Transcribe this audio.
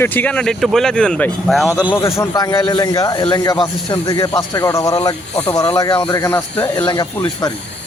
ঠিকানাটা একটু বলে দিতেন ভাই। ভাই, আমাদের location Tangail Elenga, Elenga bus stand থেকে 5 টাকা অটো ভাড়া লাগে আমাদের এখানে আসতে, এলেঙ্গা পুলিশ ফাঁড়ি।